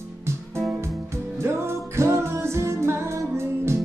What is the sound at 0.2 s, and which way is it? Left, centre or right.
Music, right.